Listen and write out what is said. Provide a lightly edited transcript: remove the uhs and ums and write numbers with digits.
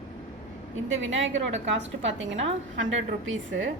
இந்த விநாயகரோட காஸ்ட்டு பார்த்தீங்கன்னா 100 ருபீஸு.